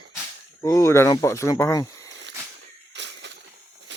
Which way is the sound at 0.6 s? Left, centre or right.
Centre.